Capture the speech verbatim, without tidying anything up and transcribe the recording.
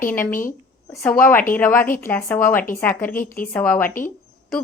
वाटीनं मी सव्वा वाटी रवा घेतला, सव्वा वाटी साखर घेतली, सव्वा वाटी तूप.